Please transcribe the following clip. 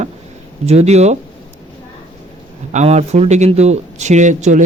যদিও আমার ফুলটি কিন্তু ছিঁড়ে চলে।